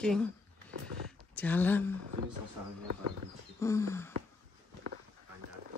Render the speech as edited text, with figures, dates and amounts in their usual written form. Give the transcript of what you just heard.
King jalan. Ini suasananya bagus. Banyak.